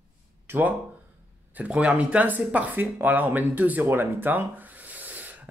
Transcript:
Tu vois? Cette première mi-temps, c'est parfait. Voilà, on mène 2-0 à la mi-temps.